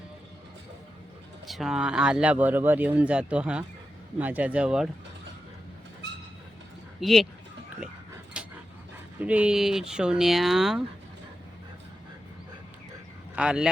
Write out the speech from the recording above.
छान आला, बरोबर येऊन जातो हा माझ्याजवळ. ये इकडे रे सोन्या. आल्या.